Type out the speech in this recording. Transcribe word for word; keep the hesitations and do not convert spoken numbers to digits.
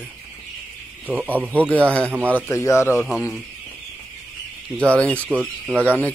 तो अब हो गया है हमारा तैयार और हम जा रहे हैं इसको लगाने।